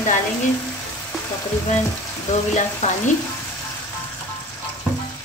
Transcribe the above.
डालेंगे तकरीबन 2 गिलास पानी।